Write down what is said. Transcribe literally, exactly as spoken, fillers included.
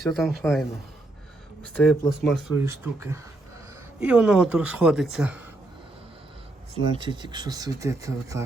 Все там файно. З цієї пластмасової штуки. І воно от розходиться. Значить, якщо світити отак.